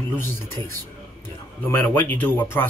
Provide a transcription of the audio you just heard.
Loses the taste. You know, no matter what you do, what process.